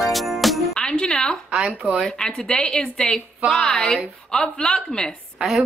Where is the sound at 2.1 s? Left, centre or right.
Centre.